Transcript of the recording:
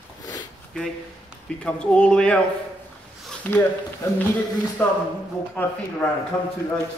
Okay, if he comes all the way out here, immediately start walking my feet around, come to like